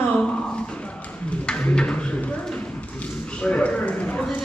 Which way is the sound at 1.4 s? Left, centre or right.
Left.